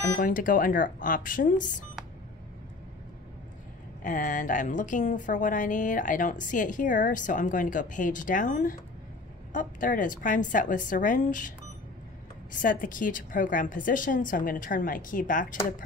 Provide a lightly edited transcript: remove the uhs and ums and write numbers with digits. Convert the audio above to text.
I'm going to go under options, and I'm looking for what I need. I don't see it here, so I'm going to go page down. Oh, there it is, prime set with syringe. Set the key to program position. So I'm going to turn my key back to the